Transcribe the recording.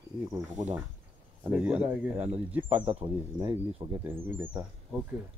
You go for go down. And the deep part that for this, na you need for get even better. Okay.